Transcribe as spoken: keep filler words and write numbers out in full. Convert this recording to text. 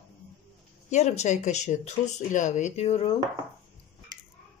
Yarım çay kaşığı tuz ilave ediyorum.